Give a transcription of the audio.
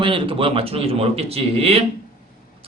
이렇게 모양 맞추는 게 좀 어렵겠지.